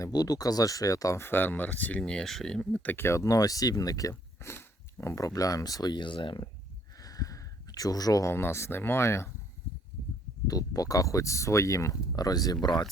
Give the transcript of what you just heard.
Не буду казати, що я там фермер сильніший. Ми такі одноосібники, обробляємо свої землі. Чужого в нас немає. Тут поки хоч своїм розібратися.